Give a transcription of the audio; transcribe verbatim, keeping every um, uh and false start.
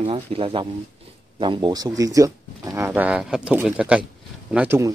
Nó chỉ là dòng dòng bổ sung dinh dưỡng à, và hấp thụ lên cho cây. Nói chung.